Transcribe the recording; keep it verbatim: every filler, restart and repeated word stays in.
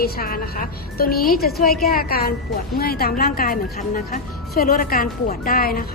ชานะคะ ตัวนี้จะช่วยแก้อาการปวดเมื่อยตามร่างกายเหมือนกันนะคะ ช่วยลดอาการปวดได้นะคะ